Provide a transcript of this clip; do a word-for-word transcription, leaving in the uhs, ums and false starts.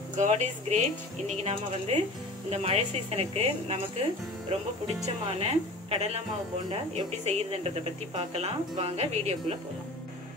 God is great. இன்னைக்கு நாம வந்து இந்த மழை சீசனுக்கு நமக்கு ரொம்ப பிடிச்சமான கடலை மாவு போண்டா எப்படி செய்யறதுன்றதை பத்தி பார்க்கலாம். வாங்க வீடியோக்குள்ள போகலாம்.